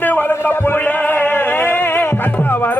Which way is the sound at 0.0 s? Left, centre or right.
Left.